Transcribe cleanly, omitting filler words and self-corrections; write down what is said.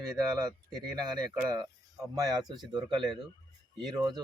విధాల తిరిగినా కానీ ఎక్కడ అమ్మాయి ఆచూసి దొరకలేదు. ఈరోజు.